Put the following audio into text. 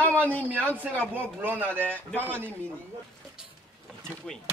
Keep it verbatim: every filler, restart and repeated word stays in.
An ma nin min, an tɛ se ka bɔ bulon na dɛ. F'an ka nin min de. Nin tɛ ko in.